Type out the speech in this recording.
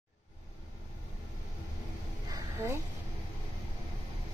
はい。